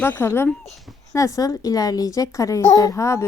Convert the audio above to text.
Bakalım nasıl ilerleyecek Kara Ejderha.